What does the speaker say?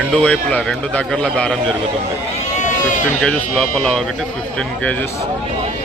రెండు వైపులా రెండు దగ్గరలో బేరం జరుగుతుంది. 15 కేజీస్ లోపల ఒకటి, 15 కేజీస్.